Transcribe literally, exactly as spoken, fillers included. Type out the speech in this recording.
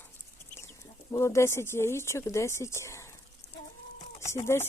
Було десять яєчок, десять, всі десять.